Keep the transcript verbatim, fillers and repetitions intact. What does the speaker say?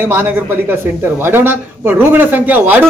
महानगरपालिका सेंटर वाढवणार, पण रुग्णसंख्या वाढू.